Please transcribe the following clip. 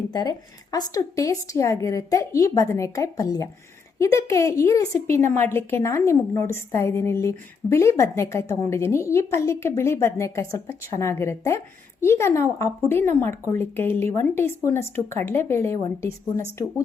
ತಿಂತಾರೆ, ಅಷ್ಟು ಟೇಸ್ಟಿಯಾಗಿರುತ್ತೆ ಈ ಬದನೆಕಾಯಿ ಪಲ್ಯ. ಇದಕ್ಕೆ ಈ ರೆಸಿಪಿನ ಮಾಡಲಿಕ್ಕೆ ನಾನು ನಿಮಗೆ ನೋಡಿಸ್ತಾ ಇದ್ದೀನಿ. ಇಲ್ಲಿ ಬಿಳಿ ಬದನೆಕಾಯಿ ತೊಗೊಂಡಿದ್ದೀನಿ. ಈ ಪಲ್ಯಕ್ಕೆ ಬಿಳಿ ಬದನೆಕಾಯಿ ಸ್ವಲ್ಪ ಚೆನ್ನಾಗಿರುತ್ತೆ. ಈಗ ನಾವು ಆ ಪುಡಿನ ಮಾಡ್ಕೊಳ್ಳಿಕ್ಕೆ ಇಲ್ಲಿ 1 ಟೀ ಸ್ಪೂನಷ್ಟು ಕಡಲೆಬೇಳೆ, 1 ಟೀ ಸ್ಪೂನಷ್ಟು.